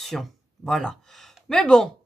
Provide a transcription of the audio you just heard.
Voilà. Mais bon,